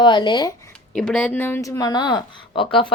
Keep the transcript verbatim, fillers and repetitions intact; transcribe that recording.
కావాలి. ఇప్పుడైతే నుంచి మనం ఒక.